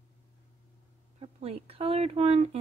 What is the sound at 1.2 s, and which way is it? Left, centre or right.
Speech, right.